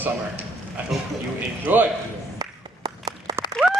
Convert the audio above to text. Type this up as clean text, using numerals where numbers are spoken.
Summer. I hope you enjoy.